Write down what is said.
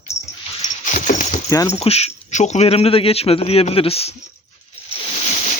Yani bu kuş çok verimli de geçmedi diyebiliriz.